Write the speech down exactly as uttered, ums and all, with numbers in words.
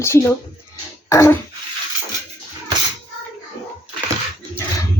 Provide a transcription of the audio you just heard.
ছিল।